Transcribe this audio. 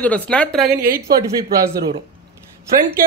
இதோட Snapdragon 845 processor வரும். Front.